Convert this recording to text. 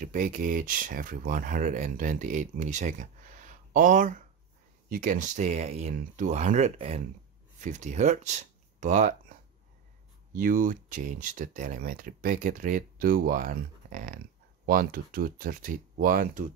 Package every 128 milliseconds, or you can stay in 250 hertz, but you change the telemetry packet rate to 1 and 1 to 230, 1 to.